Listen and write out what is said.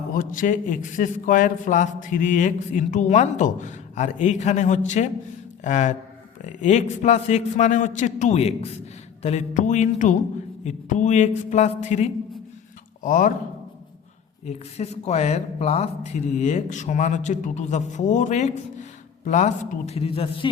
হচ্ছে x square plus three x into one তো, আর এইখানে হচ্ছে x plus x মানে হচ্ছে টু এক্স, তাহলে two into two x plus three or x square plus three x সমান হচ্ছে two two za four x plus two three za six।